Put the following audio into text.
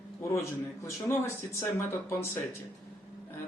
Уродженої клишоногості – це метод Понсеті.